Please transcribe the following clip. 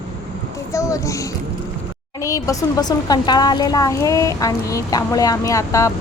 आणि बसून बसून कंटाळा आलेला आहे आणि त्यामुळे आम्ही आता.